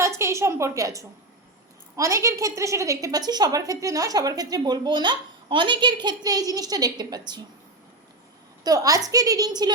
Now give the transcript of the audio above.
আজকে এই সম্পর্কে আছো। অনেকের ক্ষেত্রে সেটা দেখতে পাচ্ছি, সবার ক্ষেত্রে নয়, সবার ক্ষেত্রে বলবো না, অনেকের ক্ষেত্রে এই জিনিসটা দেখতে পাচ্ছি। তো আজকে রিডিং ছিল।